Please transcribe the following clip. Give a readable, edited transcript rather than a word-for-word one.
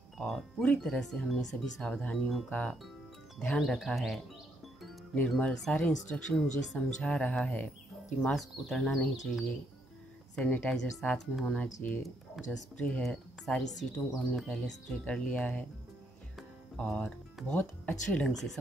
और पूरी तरह से हमने सभी सावधानियों का ध्यान रखा है। निर्मल सारे इंस्ट्रक्शन मुझे समझा रहा है कि मास्क उतरना नहीं चाहिए, सैनिटाइज़र साथ में होना चाहिए। जो स्प्रे है सारी सीटों को हमने पहले स्प्रे कर लिया है और बहुत अच्छे ढंग से।